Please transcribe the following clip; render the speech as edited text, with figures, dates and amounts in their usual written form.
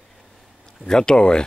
Готовы.